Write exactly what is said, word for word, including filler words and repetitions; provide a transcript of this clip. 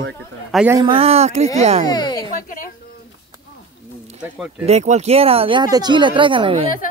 Allá hay más, Cristian. ¿De cuál querés? De cualquiera. De cualquiera, déjate chile, tráiganle.